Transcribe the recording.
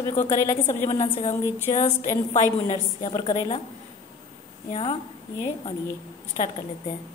सभी को करेला की सब्जी बनाना सिखाऊंगी just in 5 minutes. यहाँ पर करेला, यहाँ ये और ये स्टार्ट कर लेते हैं।